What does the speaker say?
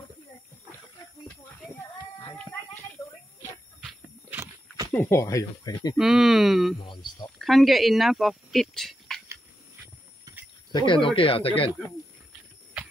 Wow, you're playing non-stop. Can't get enough of it. Second, okay, second.